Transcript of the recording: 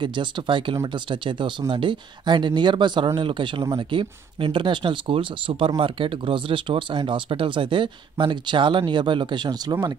Just 5 kilometres touch అయితే వస్తుందండి. And near by surrounding లొకేషన్లో మనకి international schools, super market, grocery stores and hospitals అయితే మనకి చాలా నియర్ బై లొకేషన్స్లో మనకి.